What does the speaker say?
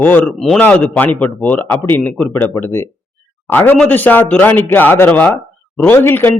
போர் மூணாவது பானிபட் போர் அப்படின்னு குறிப்பிடப்படுது. அகமது ஷா துரானிக்கு ஆதரவா ரோஹில்கண்ட்